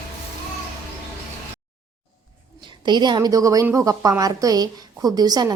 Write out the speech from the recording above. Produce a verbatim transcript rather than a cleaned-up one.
तर इथे आम्ही दोघं बहीण भाऊ गप्पा मारतोय खूप दिवसांना.